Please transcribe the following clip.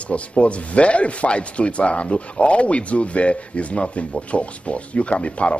Sports verified Twitter handle. All we do there is nothing but talk sports. You can be part of